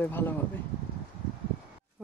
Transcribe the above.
ভালোভাবে।